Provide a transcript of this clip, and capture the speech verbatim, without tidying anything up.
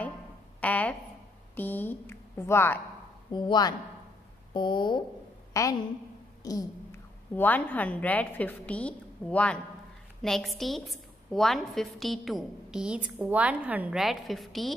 F T Y one O N E one hundred fifty one. Next is one fifty two is one hundred fifty.